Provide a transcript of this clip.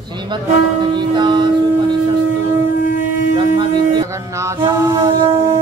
श्रीमद्भगवद्गीतासुपनिषत्सु ब्रह्मविद्या जगन्नाथाय।